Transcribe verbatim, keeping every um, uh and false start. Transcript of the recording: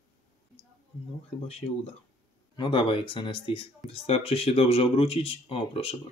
No, chyba się uda. No dawaj, Xenesthis. Wystarczy się dobrze obrócić. O, proszę bardzo.